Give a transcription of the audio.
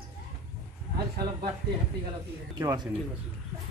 কেউ আসেনি।